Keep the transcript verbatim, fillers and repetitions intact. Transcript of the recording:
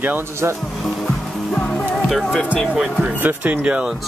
Gallons is that? They're fifteen point three. fifteen gallons.